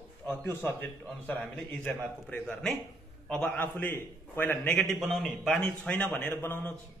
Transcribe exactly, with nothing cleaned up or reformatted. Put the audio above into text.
त्यो सब्जेक्ट अनुसार हामीले is, am, आरको प्रयोग गर्ने। अब आफूले पहिला नेगेटिभ बनाउने बानी छैन भनेर बनाउन।